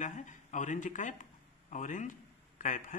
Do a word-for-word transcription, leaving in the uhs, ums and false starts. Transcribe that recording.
है orange cap, orange cap है।